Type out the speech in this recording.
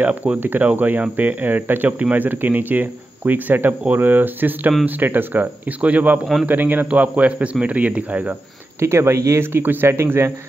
आपको दिख रहा होगा यहाँ पे टच ऑप्टिमाइज़र के नीचे क्विक सेटअप और सिस्टम स्टेटस का, इसको जब आप ऑन करेंगे ना तो आपको FPS metre ये दिखाएगा। ठीक है भाई, ये इसकी कुछ सेटिंग्स हैं।